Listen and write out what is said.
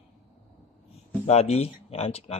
Body. Yan, check natin.